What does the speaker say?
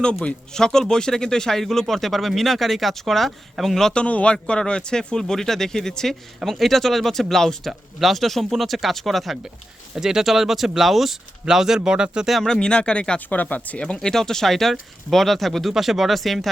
90। সকল বয়সীরা কিন্তু এই শাড়িগুলো পরতে পারবে। মিনাকারি কাজ করা এবং লতানো ওয়ার্ক করা রয়েছে। ফুল বডিটা দেখিয়ে দিচ্ছি। এবং এটা চলে আসবে হচ্ছে ব্লাউজটা, ব্লাউজটা সম্পূর্ণ হচ্ছে কাজ করা থাকবে। এই যে এটা চলে আসবে হচ্ছে ব্লাউজ, ব্লাউজের বর্ডারটাতে আমরা মিনাকারি কাজ করা পাচ্ছি। এবং এটা হচ্ছে শাড়িটার বর্ডার থাকবে, দুপাশে বর্ডার সেম থাকবে।